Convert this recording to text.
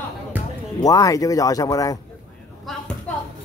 Quá hay cho cái giò Sang Parang.